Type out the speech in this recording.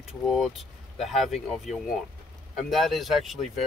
towards the having of your want. And that is actually very